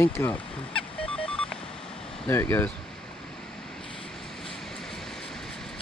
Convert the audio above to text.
Link up. There it goes.